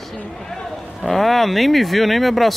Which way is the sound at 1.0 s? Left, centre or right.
Centre.